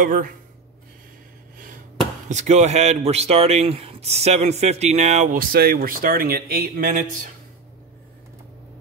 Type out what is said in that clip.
Over. Let's go ahead. We're starting 7:50 now. We'll say we're starting at 8 minutes.